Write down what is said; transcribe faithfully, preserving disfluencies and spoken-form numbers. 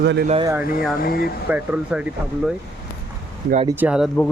झालेला आहे आणि आम्ही पेट्रोलसाठी थांबलोय. गाडीची हालत बघू.